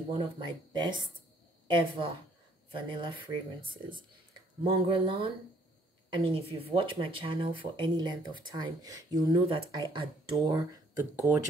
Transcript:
One of my best ever vanilla fragrances. Guerlain, I mean, if you've watched my channel for any length of time, you'll know that I adore the